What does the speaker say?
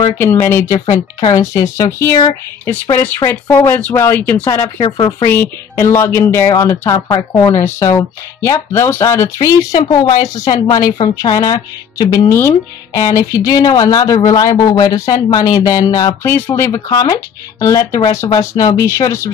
Work in many different currencies. So here it's pretty straightforward as well. You can sign up here for free and log in there on the top right corner. So yep, those are the three simple ways to send money from China to Benin. And if you do know another reliable way to send money, then please leave a comment and let the rest of us know. Be sure to